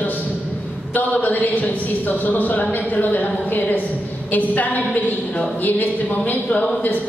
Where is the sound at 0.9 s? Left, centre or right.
Left.